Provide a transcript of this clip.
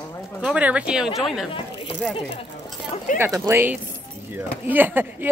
Go over there, Ricky, and join them. Exactly. You got the blades. Yeah. Yeah.